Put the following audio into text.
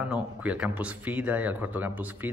Qui al campus FIDAE, al quarto campus FIDAE.